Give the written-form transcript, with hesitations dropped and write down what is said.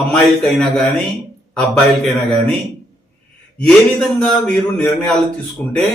అమ్మాయిలకైనా కానీ అబ్బాయిలకైనా కానీ ఏ విధంగా వీరు నిర్ణయాలు తీసుకుంటే.